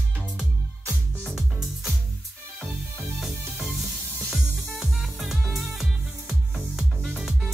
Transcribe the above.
(no speech)